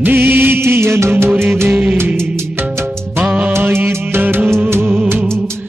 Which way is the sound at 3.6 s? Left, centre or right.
Right.